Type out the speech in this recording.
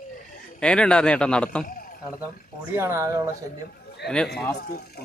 എങ്ങനെയുണ്ടായിരുന്നു ചേട്ടാ നടത്തം? നടത്തം പൊടിയാണ് ആകെയുള്ള ശല്യം. ഇനി.